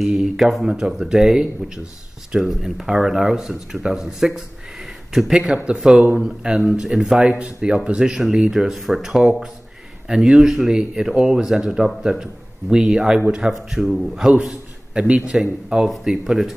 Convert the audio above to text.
The government of the day, which is still in power now since 2006, to pick up the phone and invite the opposition leaders for talks. And usually it always ended up that I would have to host a meeting of the political